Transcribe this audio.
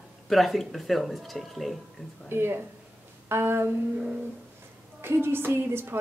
But I think the film is particularly inspiring. Yeah. Could you see this project?